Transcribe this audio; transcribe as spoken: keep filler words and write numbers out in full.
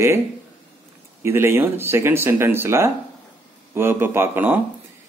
இதுலயும் செகண்ட் சென்டென்ஸ்ல வேர்பை பார்க்கணும்.